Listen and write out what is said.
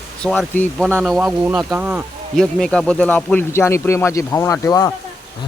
स्वार्थीपणानं वागू नका. एकमेकाबद्दल आपुलकीची आणि प्रेमाची भावना ठेवा.